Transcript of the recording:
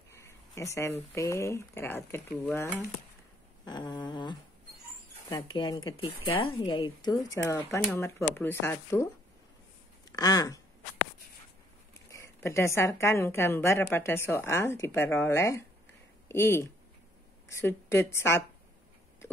SMP tryout kedua, bagian ketiga, yaitu jawaban nomor 21 A. Berdasarkan gambar pada soal diperoleh I sudut 1.